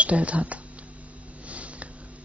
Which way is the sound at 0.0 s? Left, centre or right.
Right.